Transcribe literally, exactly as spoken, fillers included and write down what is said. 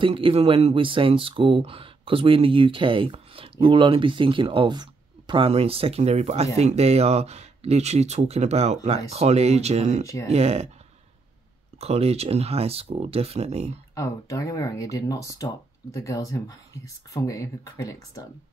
Think even when we're saying school, because we're in the U K, we will only be thinking of primary and secondary, but I Yeah. think they are literally talking about like High school and college and college, yeah. yeah, college and high school, definitely. Oh, don't get me wrong, it did not stop the girls in my from getting acrylics done.